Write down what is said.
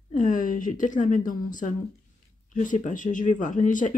Je vais peut-être la mettre dans mon salon. Je sais pas, je vais voir. J'en ai déjà